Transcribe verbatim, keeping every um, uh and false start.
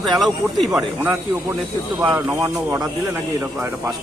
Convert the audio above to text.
Allow করতেই পারে। ওনার কি ওপর নেতৃত্ব বা নবান্ন অর্ডার দিলে নাকি এটা এটা পাস।